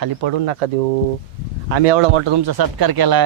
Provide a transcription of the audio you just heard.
खाली पडून नका देऊ. आम्ही एवढा मोठा तुमचा सत्कार केलाय.